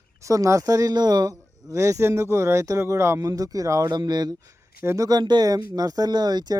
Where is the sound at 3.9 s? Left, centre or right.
Right.